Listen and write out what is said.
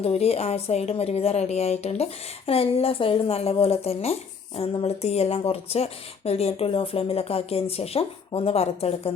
തന്തൂരി ആ സൈഡും ഒരുവിധം റെഡി ആയിട്ടുണ്ട്. അങ്ങനെ എല്ലാ സൈഡും നല്ലപോലെ തന്നെ നമ്മൾ തീയെല്ലാം കുറച്ച് medium to law ഫ്ലെയിമിലൊക്കെ ആക്കിയതിന് ശേഷം ഒന്ന് വറുത്തെടുക്കുന്നു.